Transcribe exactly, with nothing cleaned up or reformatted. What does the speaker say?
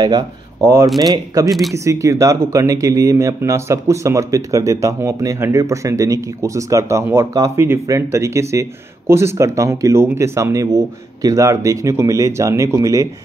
आएगा। और मैं कभी भी किसी किरदार को करने के लिए मैं अपना सब कुछ समर्पित कर देता हूं, अपने हंड्रेड परसेंट देने की कोशिश करता हूं और काफ़ी डिफरेंट तरीके से कोशिश करता हूं कि लोगों के सामने वो किरदार देखने को मिले, जानने को मिले।